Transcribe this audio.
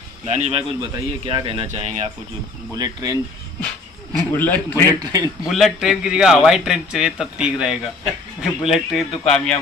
दानिश भाई कुछ बताइए, क्या कहना चाहेंगे आप? कुछ bullet train, bullet train की जगह हवाई ट्रेन चले तब ठीक रहेगा। बुलेट ट्रेन तो कामयाब।